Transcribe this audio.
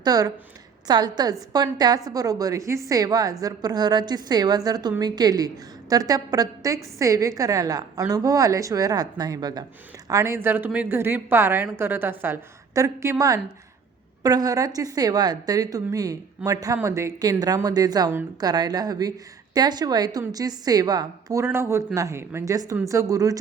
तर चालतंच, पण त्याचबरोबर ही सेवा जर प्रहराची सेवा जर तुम्ही केली तर त्या प्रत्येक सेवेकऱ्याला अनुभव आल्याशिवाय राहत नाही बघा. आणि जर तुम्ही घरी पारायण करत असाल तर किमान प्रहराची सेवा तरी तुम्ही मठामध्ये केंद्रामध्ये जाऊन करायला हवी. त्याशिवाय तुमची सेवा पूर्ण होत नाही, म्हणजेच तुमचं गुरु.